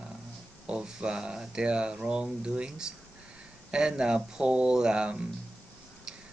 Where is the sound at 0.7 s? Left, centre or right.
Centre.